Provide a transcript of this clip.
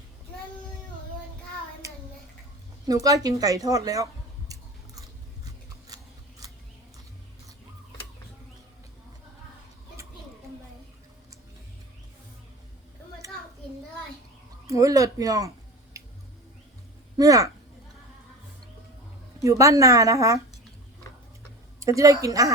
นั่นหนูโยนข้าวให้มันนะ หนูก็กินไก่ทอดแล้ว จะกินทำไม ไม่ต้องกินด้วย โอ้ยเลิศพี่น้อง เนี่ย อยู่บ้านนานะคะ ก็จะได้กินอาหาร